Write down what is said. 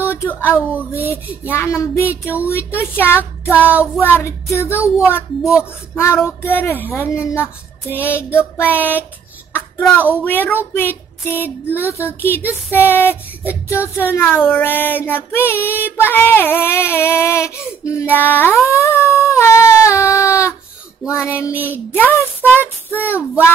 To awuvi yanam bichu to shaka war to the what bo maro kerhenna take a back akra wero pitit luso ki se it's an hour and a people na wanna me just.